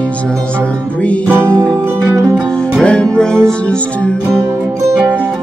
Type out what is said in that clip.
Are green, red roses too.